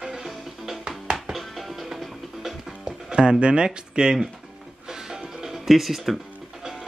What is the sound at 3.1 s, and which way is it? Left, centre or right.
Speech, right.